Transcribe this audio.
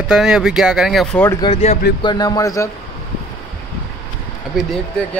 पता नहीं अभी क्या करेंगे, फ्रॉड कर दिया फ्लिपकार्ट ने हमारे साथ। अभी देखते हैं क्या।